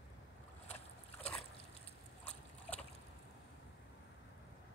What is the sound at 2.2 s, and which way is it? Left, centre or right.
Boat, centre.